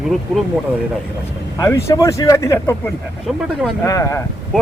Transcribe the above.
विरोध करून मोठा झालेला आहे राजकारण. आयुष्यभर शिव्या दिल्या तो पण. 100% मान्य. हा, हा.